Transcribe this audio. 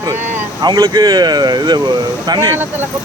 அவங்களுக்கு இது தண்ணி.